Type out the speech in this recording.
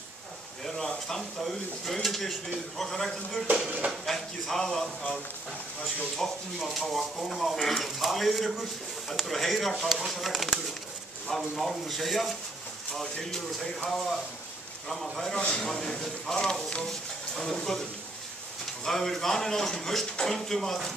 Er að standa augliti til auglitis við hrossaræktendur, ekki það að það sé á toppnum að fá að koma og tala yfir ykkur, heldur að heyra hvað hrossaræktendur hafa um málin að segja, hvaða tillögur þeir hafa fram að færa, hvað megi betur fara og svo fram eftir götunum. Og það hefur verið vaninn á þessum haustfundum að.